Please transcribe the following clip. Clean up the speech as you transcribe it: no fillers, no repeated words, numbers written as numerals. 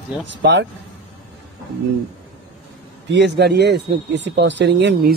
Spark PS गाड़ी है, इसमें AC power steering है।